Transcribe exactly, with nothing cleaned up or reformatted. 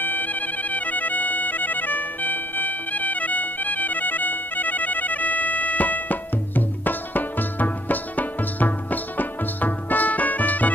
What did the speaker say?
(no speech)